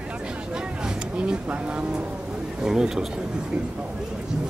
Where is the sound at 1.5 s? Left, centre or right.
Right.